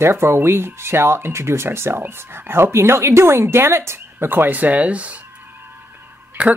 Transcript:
Therefore, we shall introduce ourselves. I hope you know what you're doing, damn it, McCoy says. Kirk.